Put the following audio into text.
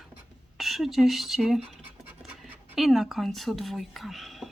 30 i na końcu dwójka.